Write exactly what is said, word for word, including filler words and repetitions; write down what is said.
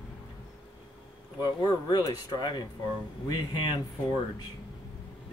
What we're really striving for, we hand forge.